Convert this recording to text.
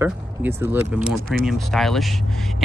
Gives it a little bit more premium, stylish.